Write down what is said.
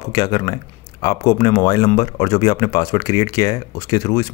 आपको क्या करना है, आपको अपने मोबाइल नंबर और जो भी आपने पासवर्ड क्रिएट किया है उसके थ्रू इस